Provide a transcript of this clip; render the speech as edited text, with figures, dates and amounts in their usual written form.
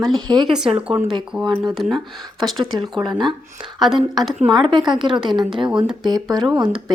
ನಮ್ಮಲ್ಲಿ ಹೇಗೆ ಸೆಳ್ಕೊಳ್ಬೇಕು ಅನ್ನೋದನ್ನು ಫಸ್ಟು ತಿಳ್ಕೊಳ್ಳೋಣ. ಅದಕ್ಕೆ ಮಾಡಬೇಕಾಗಿರೋದೇನೆಂದರೆ ಒಂದು ಪೇಪರು, ಒಂದು.